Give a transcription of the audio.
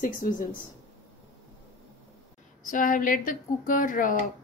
6 whistles. So I have let the cooker